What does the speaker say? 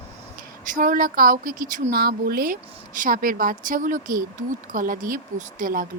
সরলা কাউকে কিছু না বলে সাপের বাচ্চাগুলোকে দুধ কলা দিয়ে পুষতে লাগলো।